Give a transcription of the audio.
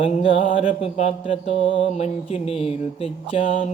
బంగారపు పాత్రతో మంచి నీరు తెచ్చాను.